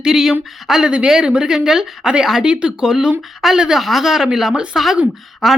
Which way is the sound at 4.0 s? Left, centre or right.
Centre.